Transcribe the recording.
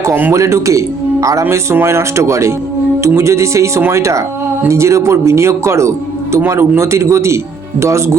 কম্বলে ঢুকে আরামের সময় নষ্ট করে। তুমি যদি সেই সময়টা নিজের ওপর বিনিয়োগ করো, তোমার উন্নতির গতি 10 গুণ।